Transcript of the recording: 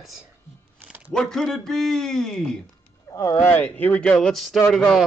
What could it be? All right, here we go. Let's start it off.